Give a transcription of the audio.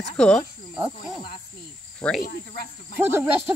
That's cool. Mushroom is going to last me Great. The rest of my life. For the rest of